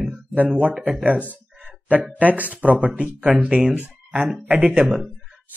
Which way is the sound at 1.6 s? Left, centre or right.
Right.